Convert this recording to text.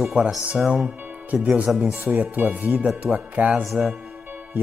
Coração, que Deus abençoe a tua vida, a tua casa e